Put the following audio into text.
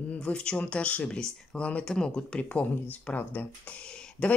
Вы в чем-то ошиблись. Вам это могут припомнить, правда. Давайте.